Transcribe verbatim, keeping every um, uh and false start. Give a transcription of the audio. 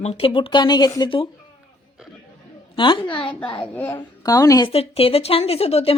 मग ते बूट का नाही घेतले तू? हा? नाही पाहिजे. काहून? हेच तर, ते तर छान दिसत होते.